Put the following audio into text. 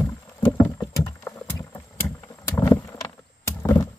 (no speech)